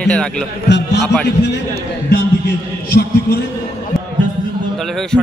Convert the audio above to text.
রাখলো আপারি। ডান দিকে শটটি করে দলের হয়ে।